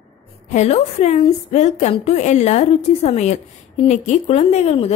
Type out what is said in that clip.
Hello friends, welcome to எல்லா ருச்சி சமையல். இன்னைக்கு குழந்தைகள் முதல்